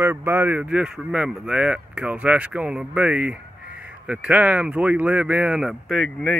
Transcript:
Everybody will just remember that, because that's going to be the times we live in a big need.